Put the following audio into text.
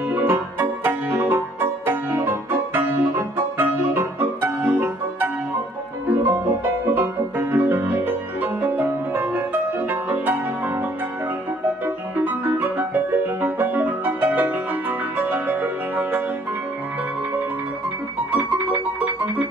(no speech)